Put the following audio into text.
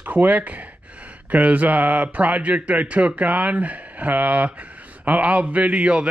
Quick, because project I took on, I'll video